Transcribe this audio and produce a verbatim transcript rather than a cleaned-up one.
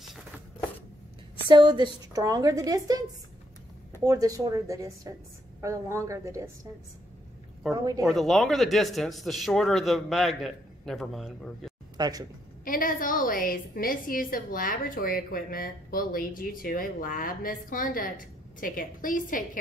So the stronger the distance, or the shorter the distance, or the longer the distance? Or, or the longer the distance, the shorter the magnet. Never mind. We're good. Action. And as always, misuse of laboratory equipment will lead you to a lab misconduct ticket. Please take care.